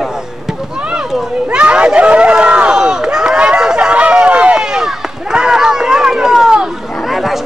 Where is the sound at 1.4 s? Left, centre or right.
Centre.